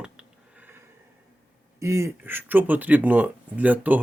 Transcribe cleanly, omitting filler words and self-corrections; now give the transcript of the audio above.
І що потрібно для того,